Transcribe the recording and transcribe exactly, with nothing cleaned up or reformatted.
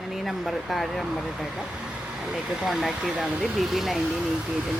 ഞാൻ ഈ നമ്പർ താഴെ നമ്പർ ഇട്ടേക്കാം, അതിലേക്ക് കോൺടാക്ട് ചെയ്താൽ മതി. B B nineteen eighty eight.